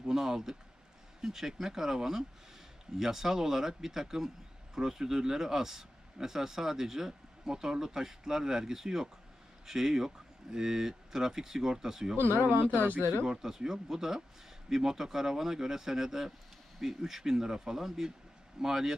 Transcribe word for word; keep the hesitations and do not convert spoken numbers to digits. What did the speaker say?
Bunu aldık. Çekme karavanın yasal olarak bir takım prosedürleri az. Mesela sadece motorlu taşıtlar vergisi yok. Şeyi yok. E, trafik sigortası yok. Bunlar Zorunlu trafik avantajları. sigortası yok. Bu da bir motokaravana göre senede bir üç bin lira falan bir maliyet.